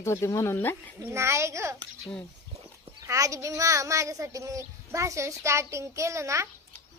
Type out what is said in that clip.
होती म्हणून ना. नाही ग. आधी बी माझ्यासाठी मी भाषण स्टार्टिंग केलं ना.